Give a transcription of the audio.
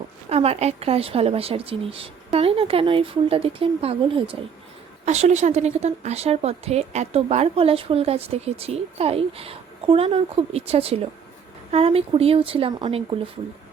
আমার এক ক্রাশ ভালোবাসার জিনিস। জানি না কেন এই ফুলটা দেখলে আমি পাগল হয়ে যাই। আসলে শান্তিনিকেতন আসার পথে এতবার পলাশ ফুল গাছ দেখেছি, তাই কুড়ানোর খুব ইচ্ছা ছিল, আর আমি কুড়িয়েও ছিলাম অনেকগুলো ফুল।